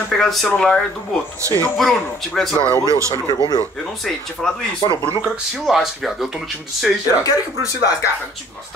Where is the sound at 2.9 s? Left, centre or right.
Right.